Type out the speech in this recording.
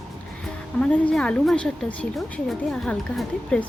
আমার কাছে যে আলু ম্যাশারটা ছিল সেটাতে হালকা হাতে প্রেস।